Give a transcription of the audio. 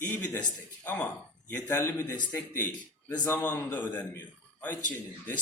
İyi bir destek ama yeterli bir destek değil ve zamanında ödenmiyor. Ayçiçeğinin